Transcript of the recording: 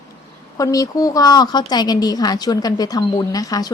คนมีคู่ก็เข้าใจกันดีค่ะ ชวนกันไปทำบุญนะคะ